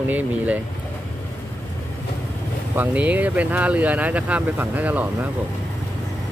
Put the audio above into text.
นี้มีเลย ฝั่งนี้ก็จะเป็นท่าเรือนะ จะข้ามไปฝั่งท่าฉลอมนะครับผม